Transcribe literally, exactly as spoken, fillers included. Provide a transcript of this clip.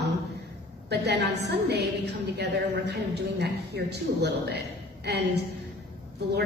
But then on Sunday, we come together and we're kind of doing that here too a little bit. And the Lord